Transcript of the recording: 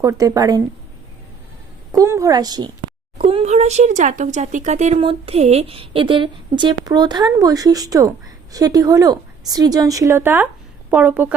করতে পারেন। কুম্ভ রাশি। কুম্ভ রাশির জাতক জাতিকাদের মধ্যে এদের যে প্রধান বৈশিষ্ট্য সেটি হলো সৃজনশীলতা, পরোপকার।